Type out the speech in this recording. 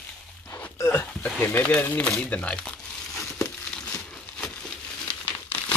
Ugh. Okay, maybe I didn't even need the knife.